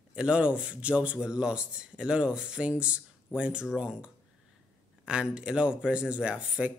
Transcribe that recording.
A lot of jobs were lost. A lot of things went wrong. And a lot of persons were affected.